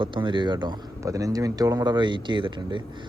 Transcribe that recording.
21 രൂപ കേട്ടോ. 15 മിനിറ്റോളം കൂടെ വെയിറ്റ് ചെയ്തിട്ടുണ്ട്.